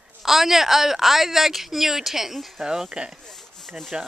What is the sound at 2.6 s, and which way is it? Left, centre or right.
Speech, centre.